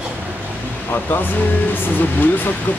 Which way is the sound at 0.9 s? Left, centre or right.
Left.